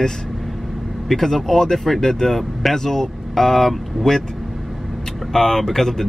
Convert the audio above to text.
Because of all different, the bezel width, because of the